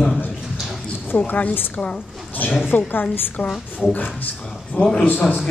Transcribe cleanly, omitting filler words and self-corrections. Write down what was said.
Foukání skla. Cože? Foukání skla. Foukání skla. No, to docela hezké.